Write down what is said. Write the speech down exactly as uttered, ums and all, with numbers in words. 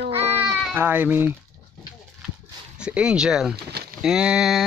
Hi, me. Si Angel. And